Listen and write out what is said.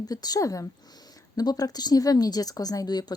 Drzewem. No bo praktycznie we mnie dziecko znajduje.